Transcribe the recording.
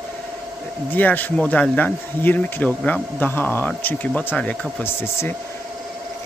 Diğer modelden 20 kilogram daha ağır. Çünkü batarya kapasitesi